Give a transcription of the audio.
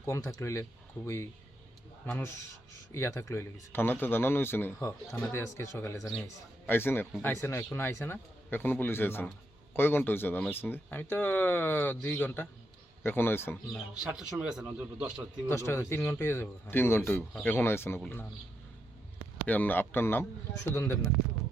কম থাকলে হইলে খুবই মানুষ ইয়া থাকলে হইলে কিছু। থানাতে জানানো হয়েছে নি? হ, থানাতে আজকে সকালে জানিয়ে আইছি। আইছেন এখন? আইসে না, এখনো আইসে না। এখনো পুলিশ আইছে না? কয় ঘন্টা হয়েছে জানাইছেন যে? আমি তো 2 ঘন্টা। এখন আইছে না? না। 7টার সময় গেছে না, 10টা, 3। 10টা, 3 ঘন্টা হয়ে যাবো, হ্যাঁ। 3 ঘন্টা হইব, এখন আইছে না পুলিশ? না। আপনার নাম? সুধন দেবনাথ।